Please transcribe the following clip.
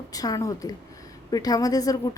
छान होतील. पिठामध्ये जर.